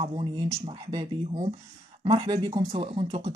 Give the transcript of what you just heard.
ابونيينش مرحبا بهم، مرحبا بكم سواء كنتو.